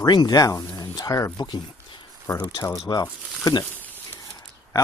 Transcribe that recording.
Bring down an entire booking for a hotel as well, couldn't it?